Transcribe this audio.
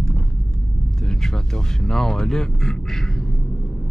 Então a gente vai até o final ali.